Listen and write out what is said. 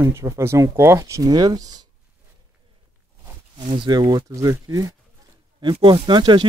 A gente vai fazer um corte neles. Vamos ver outros aqui. É importante a gente